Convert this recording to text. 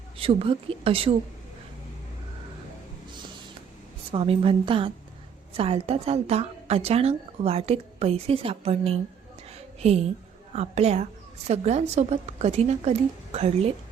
शुभ की अशुभ? स्वामी म्हणतात, चालता चालता अचानक वाटेत पैसे सापडणे हे आपल्या सगळ्यांसोबत कधी ना कधी घडले.